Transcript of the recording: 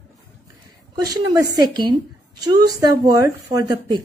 Question number second, choose the word for the picture.